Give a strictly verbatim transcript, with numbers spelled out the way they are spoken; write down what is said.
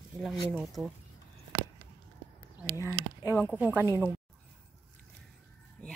Ilang minuto. Ayan. Ewan ko kung kaninong. Ayan.